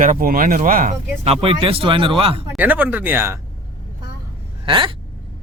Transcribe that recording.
சரி, அப்போ ஒன்று வாங்கிட்டு வா, நான் போய் டேஸ்ட் வாங்கிட்டு வா. என்ன பண்ற நீ? ஆ?